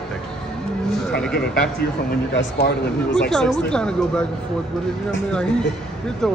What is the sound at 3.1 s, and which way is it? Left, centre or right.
Speech, centre.